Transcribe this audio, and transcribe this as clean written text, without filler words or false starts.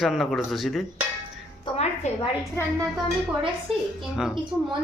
রান্না করেছো সিদি? তোমার ফেভারিট রান্না তো আমি করেছি, কিন্তু কিছু মন।